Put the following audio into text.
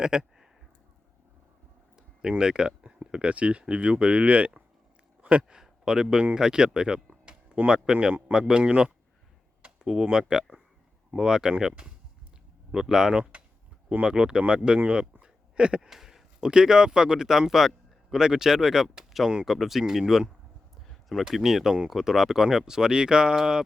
จั่งใดก็เดี๋ยวก็สิรีวิวไปเรื่อยๆ พอได้เบิ่งคลายเครียดไปครับ ผู้มักเพิ่นก็มักเบิ่งอยู่เนาะ ผู้บ่มักก็บ่ว่ากันครับ รถราเนาะ ผู้มักรถก็มักเบิ่งอยู่ครับ โอเคครับ ฝากกดติดตาม ฝากกดไลค์กดแชร์ด้วยครับ ช่องกอบดำซิ่งดินด่วน สำหรับคลิปนี้ต้องขอตัวลาไปก่อนครับ สวัสดีครับ